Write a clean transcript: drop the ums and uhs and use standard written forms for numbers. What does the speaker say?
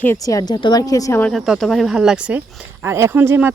খেয়েছি, আর যতবার খেয়েছি আমার কাছে ততবারই ভালো লাগছে। আর এখন যে।